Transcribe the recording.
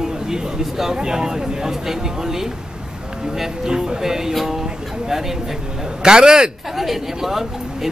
Give discount for outstanding only. You have to pay your current Current. Current amount.